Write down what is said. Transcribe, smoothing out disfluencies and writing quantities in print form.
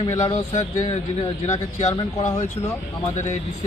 LRO sir, যিনাকে chairman করা হয়েছিল আমাদের এই ডিসি।